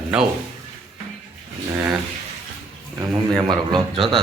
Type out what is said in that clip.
9 અને મમ્મી અમારો બ્લોગ જોતા.